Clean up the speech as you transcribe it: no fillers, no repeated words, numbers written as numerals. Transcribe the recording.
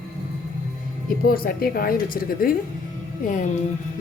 இப்போது ஒரு சட்டியை காய வச்சுருக்குது.